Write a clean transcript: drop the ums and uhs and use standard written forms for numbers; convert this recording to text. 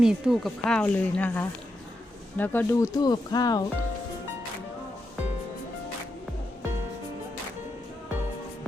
มีตู้กับข้าวเลยนะคะ แล้วก็ดูตู้กับข้าว